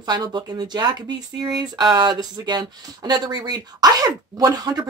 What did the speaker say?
Final book in the Jackaby series. This is, again, another reread. I have 100%